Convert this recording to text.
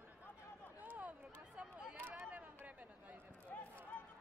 Dobro, pa samo, jer ja nemam vremena da idem dole.